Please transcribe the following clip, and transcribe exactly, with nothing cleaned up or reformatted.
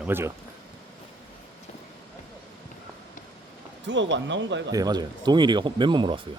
맞죠? 두하고 안 나온 거야 이거? 예, 맞아요. 동일이가 호- 맨몸으로 왔어요.